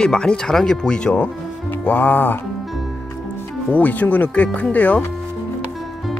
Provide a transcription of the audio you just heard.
많이 자란 게 보이죠? 와, 오, 이 친구는 꽤 큰데요?